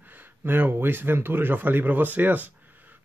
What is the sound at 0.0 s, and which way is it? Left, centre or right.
Speech, right.